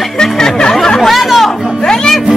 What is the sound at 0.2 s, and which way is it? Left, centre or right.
Music, centre.